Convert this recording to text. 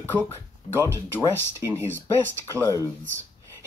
Cook got dressed in his best clothes.